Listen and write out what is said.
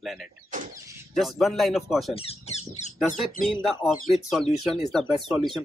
planet. Just one line of caution. Does that mean the off-grid solution is the best solution?